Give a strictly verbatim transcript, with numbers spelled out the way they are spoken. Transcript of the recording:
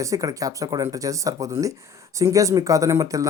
ఇక్కడ captcha code enter చేసి సరిపోతుంది. So in case మీకు ఖాతా నెంబర్ తెలియదు.